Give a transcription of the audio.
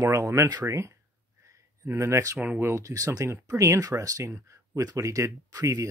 More elementary. And the next one will do something pretty interesting with what he did previous.